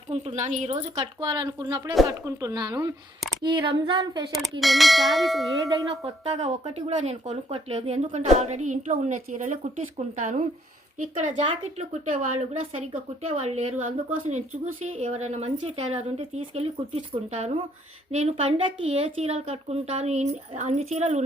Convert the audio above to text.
కట్టుకుంటున్నాను. ఈరోజు కట్టుకోవాలనుకున్నప్పుడే కట్టుకుంటున్నాను. ఈ రంజాన్ స్పెషల్కి నేను శారీస్ ఏదైనా కొత్తగా ఒకటి కూడా నేను కొనుక్కోవట్లేదు. ఎందుకంటే ఆల్రెడీ ఇంట్లో ఉన్న చీరలే కుట్టించుకుంటాను. ఇక్కడ జాకెట్లు కుట్టే వాళ్ళు కూడా సరిగ్గా కుట్టేవాళ్ళు లేరు. అందుకోసం నేను చూసి ఎవరైనా మంచి టైలర్ ఉంటే తీసుకెళ్ళి కుట్టించుకుంటాను. నేను పండక్కి ఏ చీరలు కట్టుకుంటాను, అన్ని చీరలు.